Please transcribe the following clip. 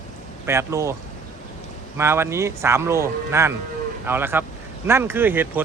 8 โล มาวันนี้ 3 โลนั่น เอาละครับ นั่นคือเหตุผล